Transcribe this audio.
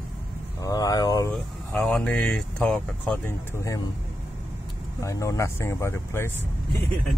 I only talk according to him. I know nothing about the place.